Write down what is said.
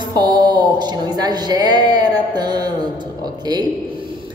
Forte, não exagera tanto, ok?